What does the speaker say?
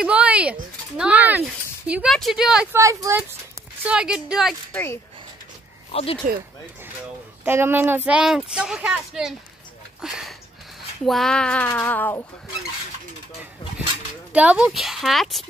Boy, come on. You got to do like 5 flips, so I could do like 3. I'll do 2. That don't make no sense. Double cat spin. Wow. Double cat spin.